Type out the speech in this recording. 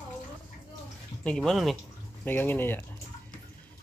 Ini gimana nih meganginnya ya?